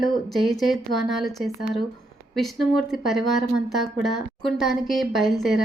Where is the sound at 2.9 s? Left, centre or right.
Centre.